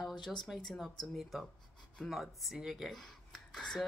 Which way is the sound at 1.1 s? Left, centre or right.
Centre.